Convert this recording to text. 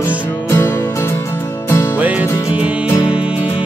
Shore, where the